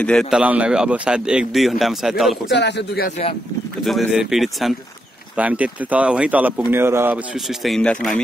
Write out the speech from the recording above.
धेरै तल आउनु लाग्यो। अब सायद 1-2 घन्टामा सायद तल पुग्छौँ। जो चाहिँ धेरै पीडित छन् र हामी त्यति तल वहीँ तल पुग्ने हो र अब सुस्त हिँड्दैछौँ हामी।